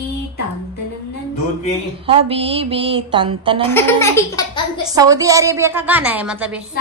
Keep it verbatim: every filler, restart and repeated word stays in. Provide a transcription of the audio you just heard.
दूध पिएगी? हबीबी तन तन. सऊदी अरेबिया का गाना है मतलब ये.